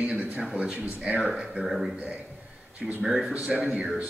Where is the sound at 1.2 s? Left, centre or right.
Centre.